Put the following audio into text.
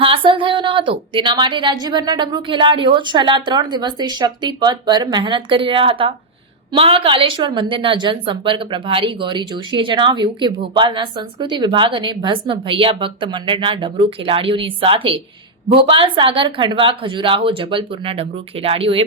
હાંસલ થયો ન હતો. તેના માટે રાજ્યભરના ડમરૂ ખેલાડીઓ છેલ્લા 3 દિવસથી શક્તિપથ પર મહેનત કરી રહ્યા હતા. મહાકાલેશ્વર મંદિરના જનસંપર્ક પ્રભારી ગૌરી જોશીએ જણાવ્યું કે ભોપાલના સંસ્કૃતિ વિભાગ અને ભસ્મ ભૈયા ભક્ત મંડળના ડમરૂ ખેલાડીઓની સાથે ભોપાલ, સાગર, ખંડવા, ખજુરાહો, જબલપુરના ડમરૂ ખેલાડીઓએ.